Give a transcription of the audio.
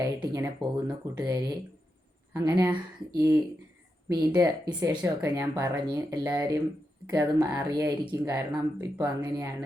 ആയിട്ടിങ്ങനെ പോകുന്നു കൂട്ടുകാരെ. അങ്ങനെ ഈ മീനിന്റെ വിശേഷമൊക്കെ ഞാൻ പറഞ്ഞ് എല്ലാവരും അത് അറിയായിരിക്കും. കാരണം ഇപ്പോൾ അങ്ങനെയാണ്.